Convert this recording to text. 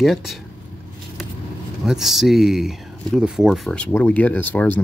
Get, let's see, we'll do the 4 first. What do we get as far as the